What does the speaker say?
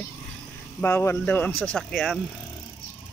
Bawal daw ang sasakyan.